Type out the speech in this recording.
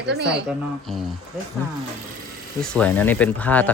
ใส่กันเนาะ ได้ค่ะ อุ๊ย สวยนะ นี่เป็นผ้าตะ